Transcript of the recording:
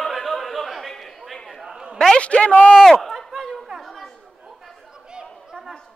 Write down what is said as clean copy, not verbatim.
Bežte mu!